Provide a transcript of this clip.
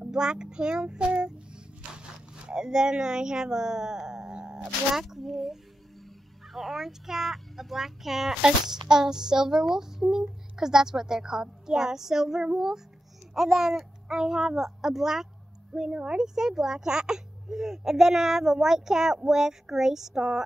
A black panther. Then I have a black wolf, an orange cat, a black cat. A silver wolf, you mean? Because that's what they're called. Yeah, silver wolf. And then I have a black, wait, no, I already said black cat. And then I have a white cat with gray spots.